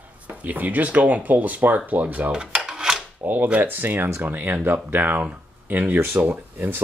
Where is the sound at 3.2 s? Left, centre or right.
Right.